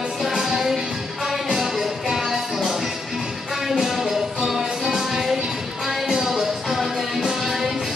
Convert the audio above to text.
Like. I know what guys want. I know what boys like. I know what's on their mind.